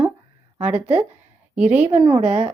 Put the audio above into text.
அடுத்து இறைவனோட